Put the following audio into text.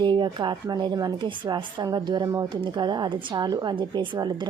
దేవి యొక్క ఆత్మ అనేది మనకి శాశ్వతంగా దూరం అవుతుంది కదా, అది చాలు అని చెప్పేసి వాళ్ళిద్దరు.